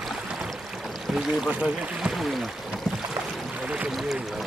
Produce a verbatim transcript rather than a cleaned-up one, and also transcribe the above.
Et des passagers tout du là.